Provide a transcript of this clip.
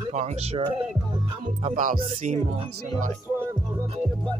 Puncture about Simmons and like.